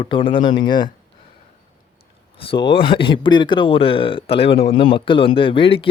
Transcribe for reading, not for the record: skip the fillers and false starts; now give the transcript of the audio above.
விட்டோன்னு தானே நீங்கள். ஸோ இப்படி இருக்கிற ஒரு தலைவனை வந்து மக்கள் வந்து வேடிக்கை.